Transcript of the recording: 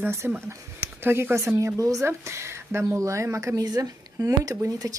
Na semana. Tô aqui com essa minha blusa da Mulan, é uma camisa muito bonita que